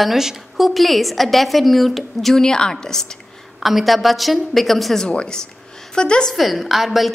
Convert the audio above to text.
Dhanush, who plays a deaf and mute junior artist. Amitabh Bachchan becomes his voice. For this film, R.